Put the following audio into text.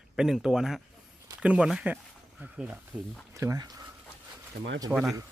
เป็นหนึ่งตัวนะฮะ ขึ้นบนไหม ไม่ขึ้นอะถึง ถึงไหม แต่ไม้ผม ชัวร์นะ ไม่ถึง